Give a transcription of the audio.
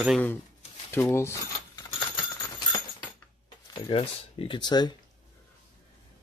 Tools, I guess you could say.